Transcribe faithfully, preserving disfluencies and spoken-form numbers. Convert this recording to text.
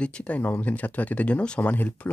দিচ্ছি, তাই নবম শ্রেণীর ছাত্রছাত্রীদের জন্য সমান হেল্পফুল।